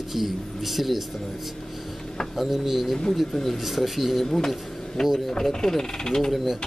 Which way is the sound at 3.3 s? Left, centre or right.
Centre.